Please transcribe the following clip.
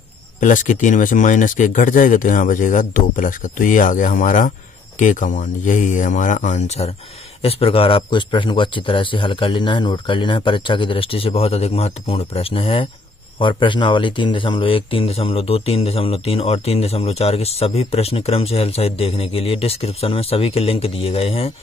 Plus के 3 में से माइनस के घट जाएगा तो यहाँ बचेगा 2 प्लस का। तो ये आ गया हमारा के का मान, यही है हमारा आंसर। इस प्रकार आपको इस प्रश्न को अच्छी तरह से हल कर लेना है, नोट कर लेना है। परीक्षा की दृष्टि से बहुत अधिक महत्वपूर्ण प्रश्न है। और प्रश्नावली 3.1, 3.2, 3.3 और 3.4 के सभी प्रश्न क्रम से हल सहित देखने के लिए डिस्क्रिप्शन में सभी के लिंक दिए गए हैं।